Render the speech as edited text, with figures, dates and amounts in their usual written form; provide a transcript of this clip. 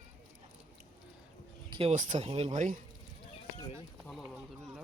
কি অবস্থা হিমেল ভাই? ভালো, আলহামদুলিল্লাহ।